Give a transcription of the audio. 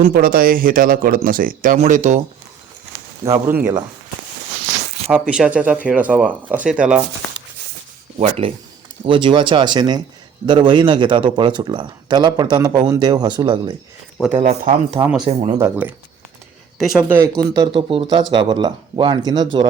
पडत आहे हे त्याला कळत नसे. त्यामुळे तो घाबरून गेला. हा पिशाचाचा खेळ असावा असे त्याला वाटले व जीवाच्या आशेने दर्भही न घेता तो पळत सुटला. त्याला पळताना पाहून देव हसू लागले व त्याला थांब थांब असे म्हणू लागले. ते शब्द ऐकून तर तो पुरताच घाबरला व आणखीनच जोरात.